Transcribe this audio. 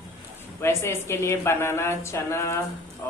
वैसे इसके लिए बनाना, चना।